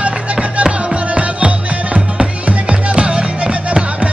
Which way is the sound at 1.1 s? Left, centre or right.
Right.